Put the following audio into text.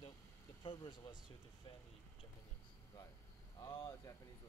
The purpose was to defend the Japanese. Right. Oh, Japanese.